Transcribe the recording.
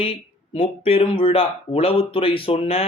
முப்பெரும் விழா. உளவுத்துறை சொன்ன.